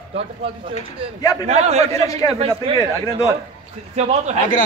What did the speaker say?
Torta pro lado diante dele. E a primeira que eu cortei de quem, Bruno? A primeira, a grandona. Se eu volto reto.